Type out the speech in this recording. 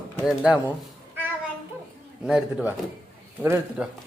അതെന്താമോ? എന്നാ എടുത്തിട്ട് വാ, ഇങ്ങോട്ട് എടുത്തിട്ട് വാ.